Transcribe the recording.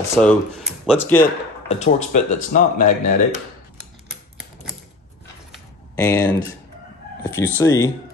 So let's get a Torx bit that's not magnetic. And if you see,